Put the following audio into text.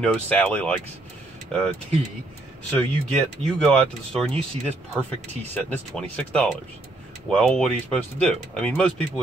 Know Sally likes tea. So you go out to the store and you see this perfect tea set and it's $26. Well, what are you supposed to do? I mean, most people